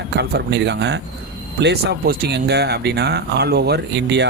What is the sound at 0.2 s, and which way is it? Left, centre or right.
Speech, right.